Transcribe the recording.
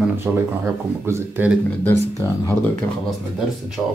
ان شاء الله يكون عجبكم الجزء الثالث من الدرس بتاع النهارده، وكده خلصنا الدرس ان شاء.